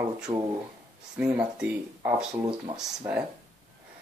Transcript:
Ću snimati apsolutno sve.